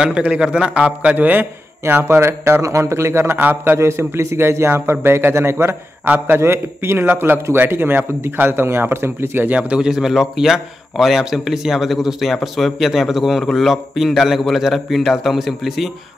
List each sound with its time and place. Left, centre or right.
0.4 s a man's voice: centre
1.1 s a man's voice: right
3.3 s speech: right
3.7 s a man's voice: right
6.0 s speech: right
9.5 s a man's voice: centre